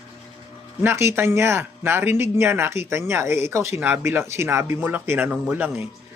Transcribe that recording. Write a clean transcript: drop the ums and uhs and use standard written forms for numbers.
Nakita niya, narinig niya, nakita niya. Eh ikaw sinabi mo lang, tinanong mo lang eh.